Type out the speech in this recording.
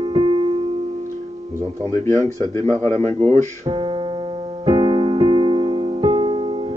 Vous entendez bien que ça démarre à la main gauche.